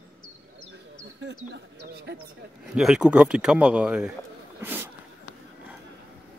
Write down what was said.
Ja, ich gucke auf die Kamera, ey.